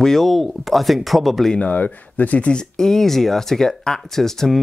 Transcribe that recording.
We all, I think, probably know that it is easier to get actors to